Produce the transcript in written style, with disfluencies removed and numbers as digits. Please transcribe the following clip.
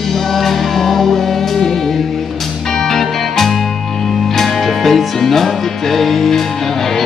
On my way to face another day now.